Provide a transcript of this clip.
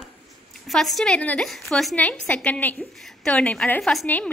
First വരുന്നത് first name, second name, third name. അതായത് first name,